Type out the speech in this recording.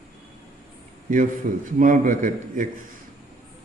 F small bracket x.